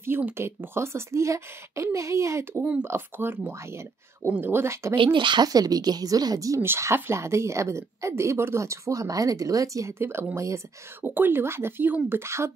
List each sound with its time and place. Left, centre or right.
0.0 s speech: right
2.8 s speech: right
5.3 s speech: right
6.6 s a woman's voice: right
9.9 s speech: right
11.0 s speech: right